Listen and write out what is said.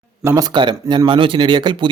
നമസ്കാരം, ഞാൻ മനോജ് നെടിയാക്കൽ. പുതിയ